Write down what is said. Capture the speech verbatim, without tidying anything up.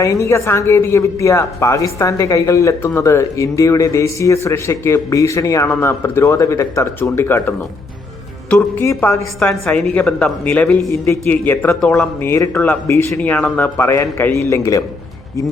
സൈനിക സാങ്കേതിക വിദ്യ പാകിസ്ഥാന്റെ കൈകളിലെത്തുന്നത് ഇന്ത്യയുടെ ദേശീയ സുരക്ഷയ്ക്ക് ഭീഷണിയാണെന്ന് പ്രതിരോധ വിദഗ്ധർ ചൂണ്ടിക്കാട്ടുന്നു. തുർക്കി പാകിസ്ഥാൻ സൈനിക ബന്ധം നിലവിൽ ഇന്ത്യക്ക് എത്രത്തോളം നേരിട്ടുള്ള ഭീഷണിയാണെന്ന് പറയാൻ കഴിയില്ലെങ്കിലും.